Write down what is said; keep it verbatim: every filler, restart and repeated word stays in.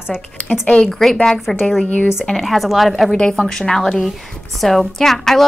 It's a great bag for daily use and it has a lot of everyday functionality. So yeah, I love